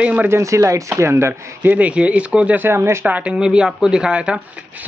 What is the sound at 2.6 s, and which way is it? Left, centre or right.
Speech, right.